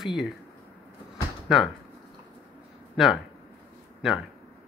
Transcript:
For you. No. No. No.